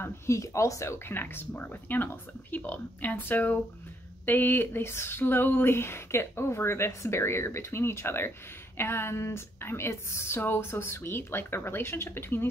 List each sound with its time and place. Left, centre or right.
0.0 s speech: left